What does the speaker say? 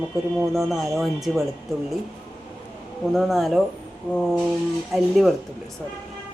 നമുക്കൊരു മൂന്നോ നാലോ അഞ്ച് വെളുത്തുള്ളി, മൂന്നോ നാലോ അല്ലി വെളുത്തുള്ളി, സോറി.